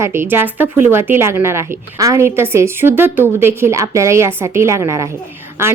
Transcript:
जास्त फुलवाती लागणार आहे आणि तसेच शुद्ध तूप देखील आपल्याला यासाठी लागणार आहे. आणि